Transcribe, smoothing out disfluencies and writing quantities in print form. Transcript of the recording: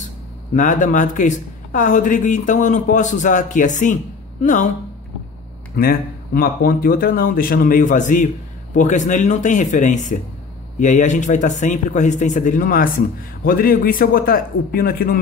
Nada mais do que isso. Ah, Rodrigo, então eu não posso usar aqui assim? Não, né? Uma ponta e outra não, deixando meio vazio, porque senão ele não tem referência. E aí a gente vai estar sempre com a resistência dele no máximo. Rodrigo, e se eu botar o pino aqui no